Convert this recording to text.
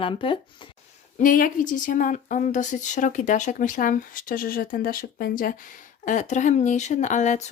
Lampy. No i jak widzicie, ma on dosyć szeroki daszek. Myślałam szczerze, że ten daszek będzie trochę mniejszy, no ale cóż.